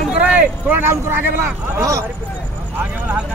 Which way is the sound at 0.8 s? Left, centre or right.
Right.